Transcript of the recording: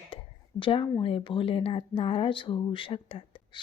ज्यामुळे भोलेनाथ नाराज होऊ शकतात.